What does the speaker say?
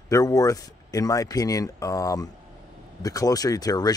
They're worth, in my opinion, the closer to original.